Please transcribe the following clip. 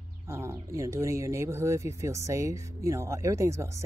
Do it in your neighborhood if you feel safe. You know, everything's about safety.